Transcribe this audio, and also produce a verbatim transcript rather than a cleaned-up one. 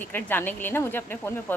Secret जानने के लिए ना मुझे अपने फ़ोन में।